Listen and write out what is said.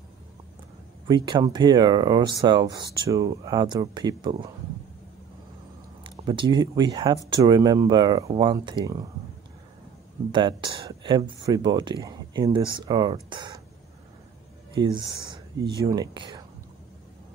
We compare ourselves to other people, but we have to remember one thing, that everybody in this earth is unique.